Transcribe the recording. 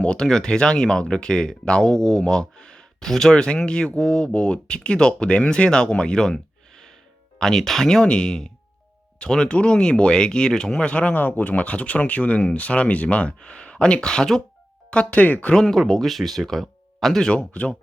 뭐 어떤 경우 대장이 막 이렇게 나오고 막 부절 생기고 뭐 핏기도 없고 냄새 나고 막 이런. 아니 당연히 저는 뚜룽이 뭐 애기를 정말 사랑하고 정말 가족처럼 키우는 사람이지만, 아니 가족한테 그런 걸 먹일 수 있을까요? 안 되죠. 그죠?